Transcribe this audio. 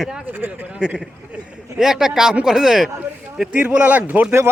এ একটা কাম করে যে এ তিরপল এলাক ধরতে।